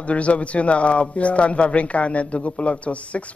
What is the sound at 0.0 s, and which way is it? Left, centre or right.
A man's voice, left.